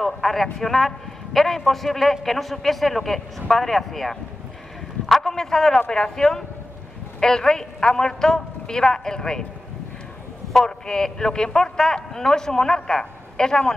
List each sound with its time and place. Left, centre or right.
0.0 s a man's voice: centre
5.0 s a sound: centre
5.9 s a man's voice: centre
10.5 s a man's voice: centre